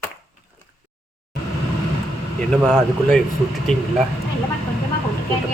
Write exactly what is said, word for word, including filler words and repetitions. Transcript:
என்னம்மா அதுக்குள்ளே சுட்டுட்டீங்களா? இல்லைம்மா, கொஞ்சமாக போட்டிருக்கேன்.